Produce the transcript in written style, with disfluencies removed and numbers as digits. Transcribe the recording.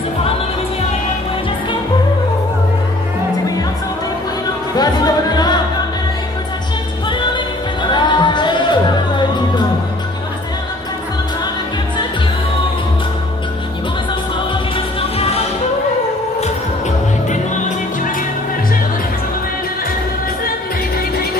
Kaya dito ka na lang. Alright! Tayo dito.